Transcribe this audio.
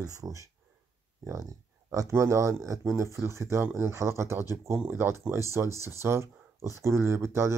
الفروش. يعني أتمنى في الختام أن الحلقة تعجبكم، وإذا عندكم أي سؤال استفسار اذكروا لي بالتعليق.